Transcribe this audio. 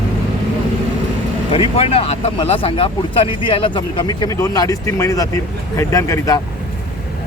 तरी पण आता मला सांगा, पुढचा निधी यायला कमीत कमी 2, 2.5, 3 महिने जातील खड्ड्यांकरिता.